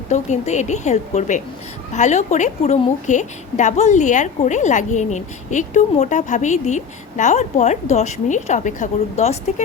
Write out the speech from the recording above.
কিন্তু এটি হেল্প করবে। ভালো করে পুরো মুখে ডাবল লেয়ার করে লাগিয়ে নিন, একটু মোটাভাবেই দিন। দেওয়ার পর 10 মিনিট অপেক্ষা করুন। 10 থেকে